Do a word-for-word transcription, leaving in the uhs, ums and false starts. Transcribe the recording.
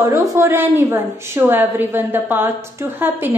Sorrow for anyone. Show everyone the path to happiness.